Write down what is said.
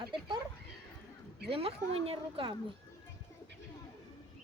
А тепер вимахування руками.